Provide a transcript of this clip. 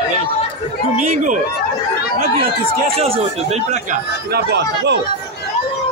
Domingo, não adianta, esquece as outras, vem pra cá, na bota, bom.